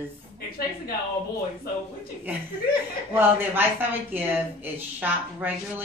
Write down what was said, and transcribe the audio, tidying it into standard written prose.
And Tracy got all boys, so what you? Well, the advice I would give is shop regularly.